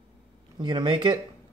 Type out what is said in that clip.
You gonna make it?